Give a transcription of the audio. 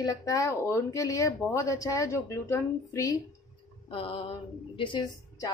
लगता है, और उनके लिए बहुत अच्छा है जो gluten free dishes.